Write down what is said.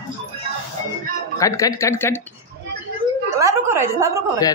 કાટ કાટ કાટ કાટ. લાડુ ખવડાવી દે, લાડુ ખવડાવી.